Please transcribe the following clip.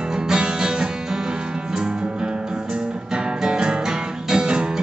(no speech)